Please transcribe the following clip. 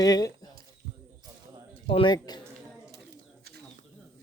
অনেক।